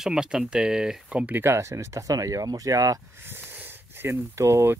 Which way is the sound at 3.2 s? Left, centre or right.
Right.